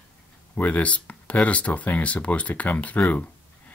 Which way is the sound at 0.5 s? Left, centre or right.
Left.